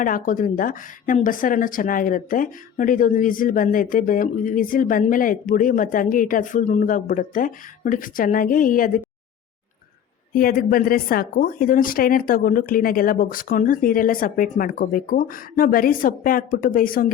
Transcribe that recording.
ಹಾಕೋದ್ರಿಂದ ನಮ್ಗೆ ಬಸ್ಸಾರನ್ನು ಚೆನ್ನಾಗಿರುತ್ತೆ. ನೋಡಿ, ಇದೊಂದು ವಿಸಿಲ್ ಬಂದೈತೆ. ವಿಸಿಲ್ ಬಂದಮೇಲೆ ಎತ್ಬಿಡಿ, ಮತ್ತು ಹಂಗೆ ಇಟ್ಟು ಅದು ಫುಲ್ ನುಣ್ಣಗಾಗ್ಬಿಡುತ್ತೆ. ನೋಡಿ, ಚೆನ್ನಾಗಿ ಈ ಅದಕ್ಕೆ ಬಂದರೆ ಸಾಕು. ಇದೊಂದು ಸ್ಟ್ರೈನರ್ ತೊಗೊಂಡು ಕ್ಲೀನಾಗೆಲ್ಲ ಬಗ್ಸ್ಕೊಂಡು ನೀರೆಲ್ಲ ಸಪ್ರೇಟ್ ಮಾಡ್ಕೋಬೇಕು. ನಾವು ಬರೀ ಸೊಪ್ಪೆ ಹಾಕ್ಬಿಟ್ಟು ಬೇಯಿಸೋಂಗೆ.